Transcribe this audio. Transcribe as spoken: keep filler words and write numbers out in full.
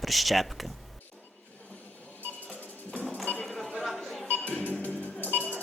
Прищепки.